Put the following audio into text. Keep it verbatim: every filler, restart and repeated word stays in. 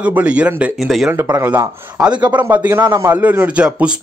பாகுபலி இரண்டு, இந்த இரண்டு படங்கள் தான். அதுக்கப்புறம் பார்த்தீங்கன்னா நம்ம அல்லு அர்ஜுன் நடித்த புஷ்பா.